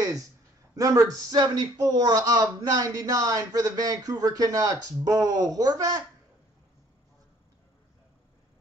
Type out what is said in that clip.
Is numbered 74 of 99 for the Vancouver Canucks, Bo Horvat.